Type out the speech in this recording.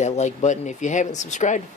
That like button. If you haven't subscribed,